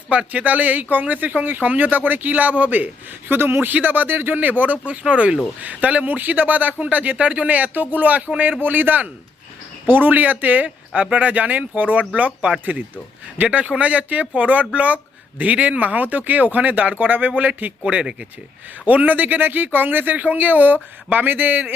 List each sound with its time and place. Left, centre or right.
0.1 s speech: right
3.3 s a man's voice: right
3.7 s speech: right
17.8 s speech: centre
18.9 s speech: right